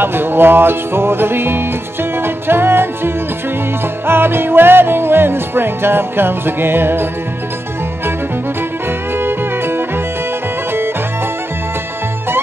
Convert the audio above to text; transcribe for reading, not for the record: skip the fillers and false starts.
I will watch for the leaves to return to the trees. I'll be waiting when the springtime comes again.